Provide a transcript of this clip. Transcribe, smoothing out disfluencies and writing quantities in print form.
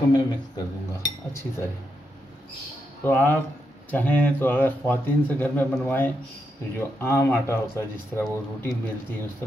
मैं मिक्स कर दूंगा अच्छी तरह। तो आप चाहें तो अगर ख़वातीन से घर में बनवाएं तो जो आम आटा होता है, जिस तरह वो रोटी मिलती है उस तरह।